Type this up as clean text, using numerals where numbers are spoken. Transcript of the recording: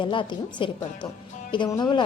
எல்லாத்தையும் சரிப்படுத்தும். இதை உணவில்.